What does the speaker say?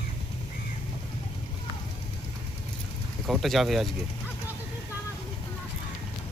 এই খবরটা যাবে আজকে।